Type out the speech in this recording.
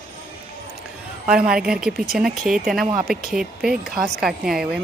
और हमारे घर के पीछे ना खेत है ना, वहाँ पे खेत पे घास काटने आए हुए हैं।